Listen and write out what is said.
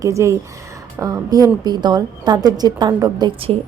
যেই বিএনপি দল, তাদের যে তাণ্ডব দেখছি।